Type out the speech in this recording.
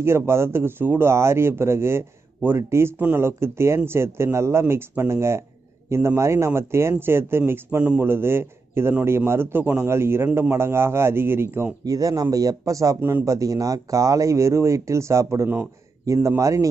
குடிக்கிற பதத்துக்கு சூடு ஆறிய பிறகு ஒரு டீஸ்பூன் அளவுக்கு தேன் சேர்த்து நல்லா மிக்ஸ் பண்ணுங்கள். இந்த மாதிரி நம்ம தேன் சேர்த்து மிக்ஸ் பண்ணும் பொழுது இதனுடைய மருத்துவ குணங்கள் 2 மடங்காக அதிகரிக்கும். இதை நம்ம எப்போ சாப்பிடணும்னு பார்த்தீங்கன்னா காலை வெறும் வயிற்றில் சாப்பிடணும். இந்த மாதிரி.